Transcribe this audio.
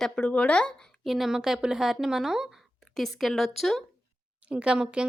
కూడా ఈ నిమ్మకాయ పులిహోరని మనం తీసుకెళ్ళొచ్చు. ఇంకా ముఖ్యంగా.